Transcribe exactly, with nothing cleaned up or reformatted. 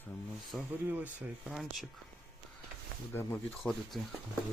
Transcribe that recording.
Це у нас загорілося, екранчик. Будемо відходити.